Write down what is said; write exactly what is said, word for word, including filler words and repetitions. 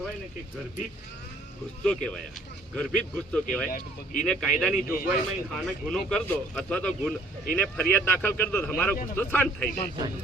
કહેવાય ને કે ગર્ભિત ગુસ્સો કહેવાય, આ ગર્ભિત ગુસ્સો કહેવાય. એને કાયદાની જોગવાઈમાં સામે ગુનો કરી દો અથવા તો ગુનો એને ફરિયાદ દાખલ કરી દો તો અમારો ગુસ્સો શાંત થઈ જાય.